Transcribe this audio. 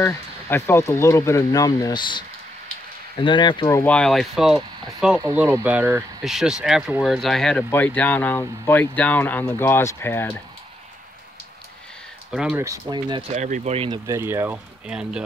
I felt a little bit of numbness, and then after a while I felt a little better. It's just afterwards I had to bite down on the gauze pad. But I'm gonna explain that to everybody in the video, and